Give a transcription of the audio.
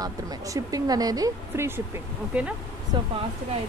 మాత్రమే. షిప్పింగ్ అనేది free shipping, ఓకేనా? సో ఫాస్ట్గా.